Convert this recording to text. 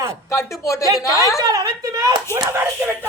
கட்டு போட்டதுனா கை கால் அனைத்துமே குணமடைந்து விட்டது.